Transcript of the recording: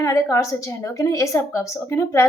అదే కార్డ్స్ వచ్చాయండి. ఓకేనా? Ace of cups. ఓకేనా?